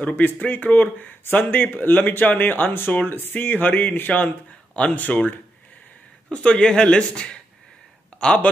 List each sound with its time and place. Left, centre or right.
0.0 s speech: left
6.3 s a man's voice: centre
8.1 s a sound: left